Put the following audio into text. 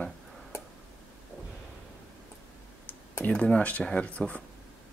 11 Hz.